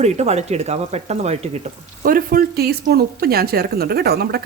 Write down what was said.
ഇട്ട് വഴറ്റിയെടുക്കാം. അപ്പോൾ പെട്ടെന്ന് വഴറ്റി കിട്ടും. ഒരു ഫുൾ ടീസ്പൂൺ ഉപ്പ് ഞാൻ ചേർക്കുന്നുണ്ട് കേട്ടോ. നമ്മുടെ